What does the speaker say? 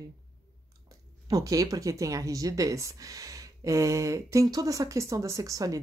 Ok? Porque tem a rigidez. Tem toda essa questão da sexualidade.